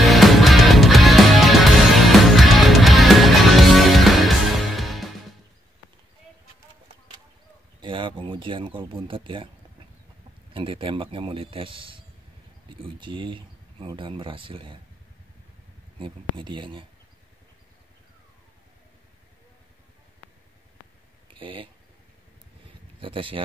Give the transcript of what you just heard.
Ya, pengujian kol buntet ya. Anti tembaknya mau dites, diuji, mudah-mudahan berhasil ya. Ini medianya. Oke, kita tes ya.